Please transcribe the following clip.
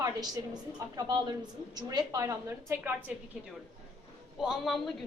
Kardeşlerimizin, akrabalarımızın Cumhuriyet Bayramlarını tekrar tebrik ediyorum. Bu anlamlı gün.